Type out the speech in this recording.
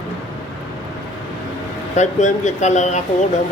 સાહેબ તો એમ કે કાલે આખો વોર્ડ.